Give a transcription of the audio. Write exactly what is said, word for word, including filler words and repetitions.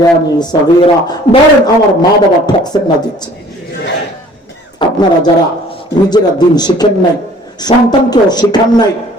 সগীরা। বলেন, আমার মা বাবা ঠকছেন না জিতছে? আপনারা যারা নিজেরা দিন শিখেন নাই, সন্তানকেও শিখান নাই।